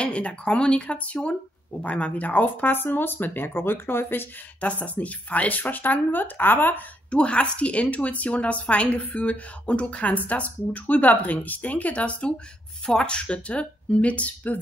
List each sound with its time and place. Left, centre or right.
0.0 s a woman's voice: left
4.6 s speech: left
7.1 s a woman's voice: left